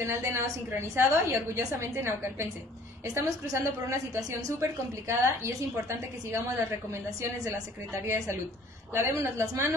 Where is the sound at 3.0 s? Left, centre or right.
Right.